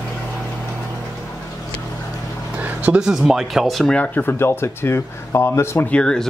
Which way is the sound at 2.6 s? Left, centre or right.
Right.